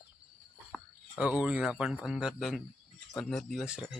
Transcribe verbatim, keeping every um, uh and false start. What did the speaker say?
હોળીના પણ પંદર દન પંદર દિવસ રહે.